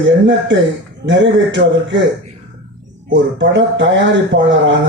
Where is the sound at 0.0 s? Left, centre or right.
Right.